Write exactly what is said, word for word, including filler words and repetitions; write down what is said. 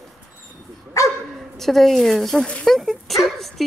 Today is Tuesday.